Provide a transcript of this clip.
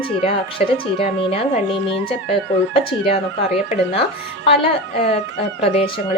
ചീര, അക്ഷരച്ചീര, മീനാങ്കണ്ണി, മീൻചപ്പ്, കൊഴുപ്പച്ചീര എന്നൊക്കെ അറിയപ്പെടുന്ന പല പ്രദേശങ്ങളിൽ.